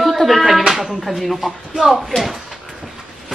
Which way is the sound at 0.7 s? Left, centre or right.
Centre.